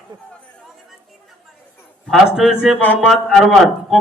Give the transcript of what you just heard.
First হয়েছে মোহাম্মদ আরমান।